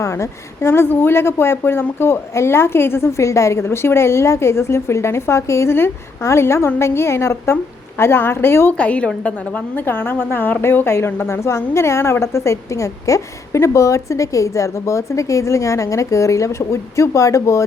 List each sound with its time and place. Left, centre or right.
0.0 s a woman's voice: left
8.8 s a woman's voice: centre; by 17.6 s left